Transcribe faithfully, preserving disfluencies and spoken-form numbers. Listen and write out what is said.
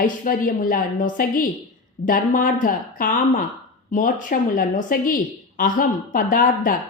ఐశ్వర్యముల నొసగి, ధర్మార్థ కామ మోక్షముల నొసగి, అహం పదార్థ.